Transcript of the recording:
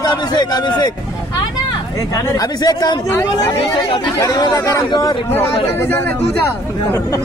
Abhishek, Abhishek, Abhishek, come. Karan Johar.